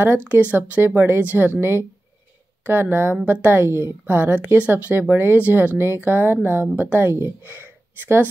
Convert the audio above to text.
भारत के सबसे बड़े झरने का नाम बताइए। भारत के सबसे बड़े झरने का नाम बताइए। इसका।